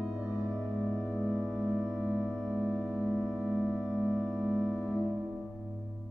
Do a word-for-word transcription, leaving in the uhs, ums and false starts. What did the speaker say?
(no speech)